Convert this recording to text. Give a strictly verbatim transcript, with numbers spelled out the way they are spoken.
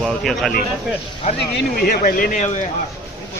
ભાવ છે ખાલી. હાર્દિક, એનું છે ભાઈ, લેને હવે.